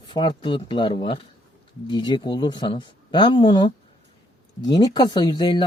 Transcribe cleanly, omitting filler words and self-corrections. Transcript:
Farklılıklar var diyecek olursanız, ben bunu yeni kasa 150.